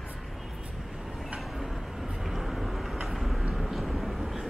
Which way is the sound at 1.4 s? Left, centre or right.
Centre.